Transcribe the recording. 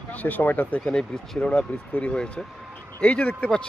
সে সময়টাতে এখানে ব্রিজ ছিল না, ব্রিজ তৈরি হয়েছে। এই যে দেখতে পাচ্ছেন।